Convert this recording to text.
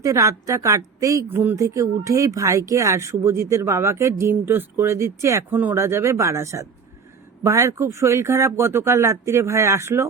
রাতটা কাটতেই ঘুম থেকে উঠেই ভাইকে আর শুভজিতের বাবাকে ডিম টোস্ট করে দিচ্ছে। এখন ওরা যাবে বারাসাত। ভাইয়ের খুব শরীর খারাপ, গতকাল রাত্রিরে ভাই আসলো।